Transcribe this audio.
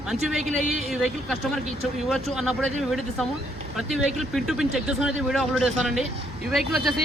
మంచి వెహికల్ అయ్యి ఈ వెహికల్ కస్టమర్కి ఇవ్వచ్చు అన్నప్పుడు అయితే వీడియో తీస్తాము. ప్రతి vehicle pin to pin check చేసుకుని అయితే వీడియో అప్లోడ్ చేస్తానండి. ఈ వెహికల్ వచ్చేసి.